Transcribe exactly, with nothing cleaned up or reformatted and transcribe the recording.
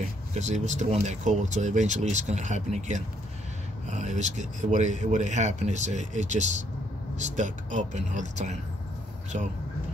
Because it was throwing that cold, so eventually it's gonna happen again. Uh, it was what it what it happened is it, it just stuck open all the time. So.